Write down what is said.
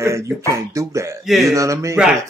Man, you can't do that. Yeah, you know what I mean? Right.